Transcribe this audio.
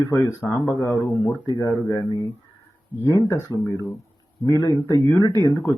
5 సాంబ గారు, మూర్తి గారు కానీ ఏంటి అసలు మీలో ఇంత యూనిటీ ఎందుకు?